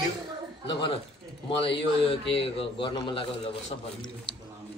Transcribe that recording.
ल भन, मलाई यो के गर्न मन लागेको, ल सब भन।